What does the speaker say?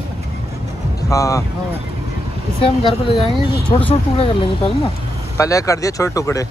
हाँ। हाँ, इसे हम घर पे ले जाएंगे, इसे छोटे छोटे टुकड़े कर लेंगे पहले ना। पहले कर दिए छोटे टुकड़े।